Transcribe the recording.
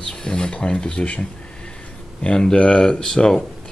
In the playing position. And so.